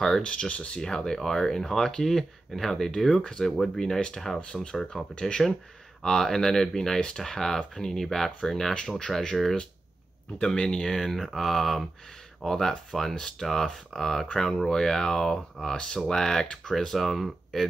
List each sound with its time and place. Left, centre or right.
0.2 s speech: left
0.7 s speech: centre